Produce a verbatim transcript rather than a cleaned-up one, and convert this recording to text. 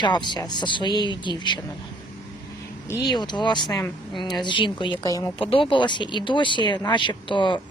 Зі своєю дівчиною. І от, власне, м, з жінкою, яка йому подобалася, і досі, начебто,